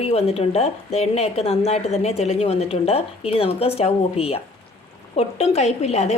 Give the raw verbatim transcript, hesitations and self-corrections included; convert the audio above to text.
വന്നിട്ടുണ്ട്. എണ്ണയൊക്കെ നന്നായിട്ട് തന്നെ തെളിഞ്ഞു വന്നിട്ടുണ്ട്. ഇനി നമുക്ക് സ്റ്റൗ ഓഫ് ചെയ്യാം. ഒട്ടും കയ്പില്ലാതെ.